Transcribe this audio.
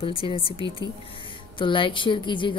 सी recipe थी, तो like share कीजिएगा।